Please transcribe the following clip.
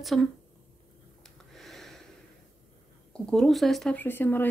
Кукурузой, оставшейся в морозилке.